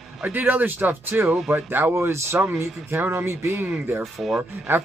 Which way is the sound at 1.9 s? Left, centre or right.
Right.